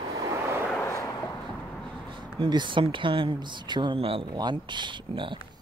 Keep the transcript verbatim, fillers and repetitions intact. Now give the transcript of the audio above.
Maybe sometimes during my lunch? No.